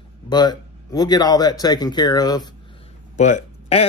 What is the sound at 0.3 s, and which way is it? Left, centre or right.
Speech, centre.